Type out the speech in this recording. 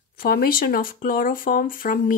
Formation of chloroform from